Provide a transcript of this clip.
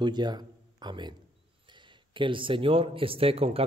Tuya. Amén. Que el Señor esté con cada